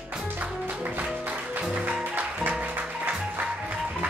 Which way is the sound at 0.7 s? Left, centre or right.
Right.